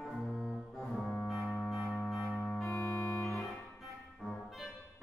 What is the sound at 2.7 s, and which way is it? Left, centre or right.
Organ, left.